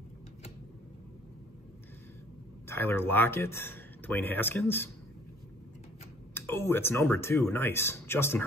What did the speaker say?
Tyler Lockett, Dwayne Haskins. Oh, that's number 2. Nice. Justin